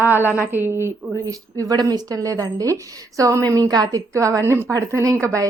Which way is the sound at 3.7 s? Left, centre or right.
Right.